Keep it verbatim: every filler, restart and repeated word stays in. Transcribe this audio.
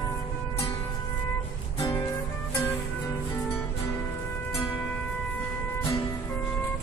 (no speech)